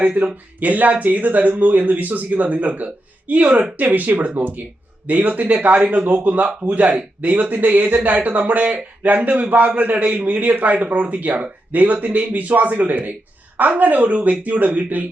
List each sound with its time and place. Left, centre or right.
0.0 s a man's voice: right